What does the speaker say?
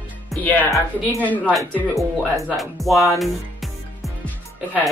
Yeah, I could even like do it all as like one. Okay.